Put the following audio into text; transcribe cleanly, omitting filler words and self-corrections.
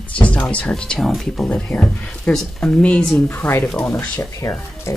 It's just always hard to tell when people live here. There's amazing pride of ownership here.